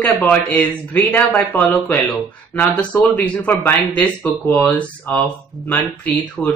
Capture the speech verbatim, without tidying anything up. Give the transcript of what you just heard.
I bought is Brida by Paulo Coelho. Now the sole reason for buying this book was of Manpreet, who